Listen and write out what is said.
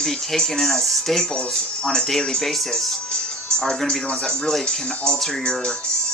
Be taken in as staples on a daily basis are going to be the ones that really can alter your